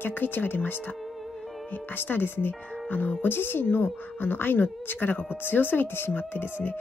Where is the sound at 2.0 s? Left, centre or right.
Left.